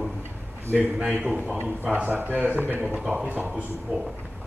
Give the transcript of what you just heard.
หนึ่งในกลุ่มของ Infrastructure ซึ่งเป็นองค์ประกอบที่ 2.06